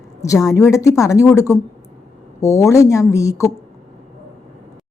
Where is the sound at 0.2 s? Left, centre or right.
Centre.